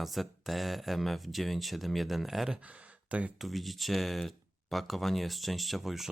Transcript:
ZTE MF971R. Tak jak tu widzicie, pakowanie jest częściowo już